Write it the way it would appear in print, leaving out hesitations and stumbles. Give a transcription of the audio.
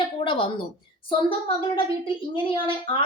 കൂടെ വന്നു. സ്വന്തം മകളുടെ വീട്ടിൽ ഇങ്ങനെയാണ്.